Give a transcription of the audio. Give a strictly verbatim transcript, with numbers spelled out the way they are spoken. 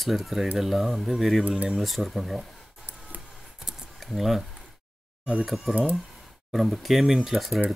இருக்கிற இதெல்லாம் வந்து வேரியபிள் நேமில் ஸ்டோர் பண்ணுறோம், ஓகேங்களா? அதுக்கப்புறம் இப்போ நம்ம கேமீன் கிளஸ்டர் எடுத்து.